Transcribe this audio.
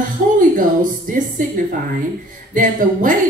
Holy Ghost, this signifying that the way